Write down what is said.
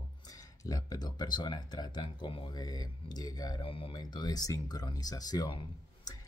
Las dos personas tratan como de llegar a un momento de sincronización.